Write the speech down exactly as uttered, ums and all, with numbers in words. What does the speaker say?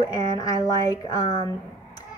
And I like um,